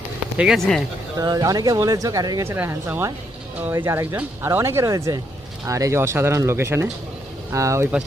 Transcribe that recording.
ঠিক আছে। তো অনেকে বলেছো ক্যাটারিংয়ের ছেলে হ্যান্ডসাম হয়, তো এই যে আরেকজন, আর অনেকে রয়েছে। আর এই যে অসাধারণ লোকেশনে ওই পাশটা।